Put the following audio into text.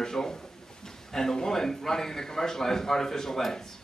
And the woman running in the commercial has artificial legs.